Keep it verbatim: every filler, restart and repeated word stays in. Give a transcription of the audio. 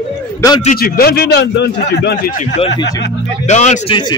Don't teach him. Don't don't don't teach him. Don't teach him. Don't teach him. Don't teach him.